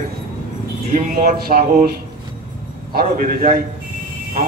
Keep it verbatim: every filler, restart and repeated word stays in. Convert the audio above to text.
হিম্মত সাহস আরও বেড়ে যায়।